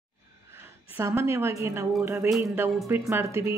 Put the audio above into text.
ಸಾಮಾನ್ಯವಾಗಿ ನಾವು ರವೆಯಿಂದ ಉಪ್ಪಿಟ್ಟು ಮಾಡ್ತೀವಿ.